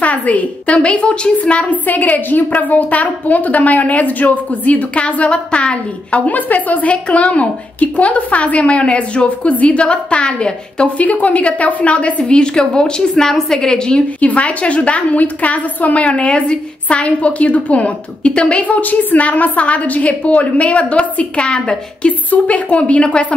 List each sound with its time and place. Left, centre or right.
0.0 s a woman's voice: left
0.8 s a woman's voice: left
1.9 s a woman's voice: left
6.2 s a woman's voice: left
11.0 s a woman's voice: left
12.4 s a woman's voice: left
14.2 s a woman's voice: left
22.3 s a woman's voice: left